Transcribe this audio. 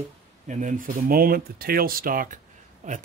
And then for the moment, the tailstock at